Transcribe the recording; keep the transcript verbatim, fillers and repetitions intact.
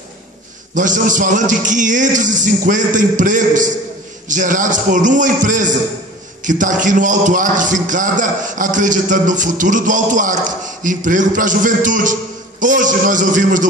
Nós estamos falando de quinhentos e cinquenta empregos gerados por uma empresa que está aqui no Alto Acre, fincada, acreditando no futuro do Alto Acre, emprego para a juventude. Hoje nós ouvimos do